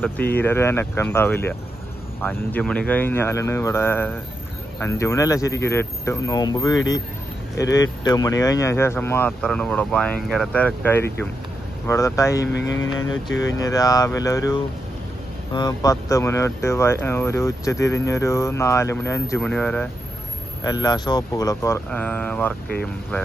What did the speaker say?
തീരെ ഒരു എനക്കുണ്ടാവില്ല. 5 മണി കഴിഞ്ഞാലാണ് ഇവിടെ, 5 മണിയല്ല ശരിക്കും ഒരു 8, നോമ്പ് വീടി ഒരു 8 മണി കഴിഞ്ഞ ശേഷം മാത്രമാണ് ഇവിടെ ഭയങ്കര തിരക്കായിരിക്കും. ഇവിടുത്തെ ടൈമിങ് എങ്ങനെയാണെന്ന് വെച്ച് കഴിഞ്ഞാൽ രാവിലെ ഒരു 10 മണി തൊട്ട് ഒരു ഉച്ച തിരിഞ്ഞൊരു 4 മണി 5 മണി വരെ എല്ലാ ഷോപ്പുകളൊക്കെ വർക്ക് ചെയ്യും.